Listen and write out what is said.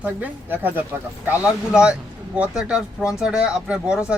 থাকবে 1000 টাকা। কালারগুলা প্রত্যেকটার ফ্রন্ট সাইডে আপনার বড় সাইজ।